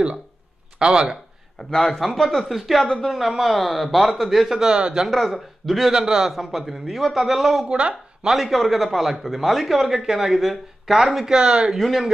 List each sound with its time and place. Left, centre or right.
0.7 s speech: right
1.6 s a man's voice: centre
4.7 s speech: right
5.3 s a man's voice: centre
5.9 s a man's voice: centre
7.6 s speech: right
8.4 s a man's voice: centre
11.2 s speech: centre
11.7 s a man's voice: centre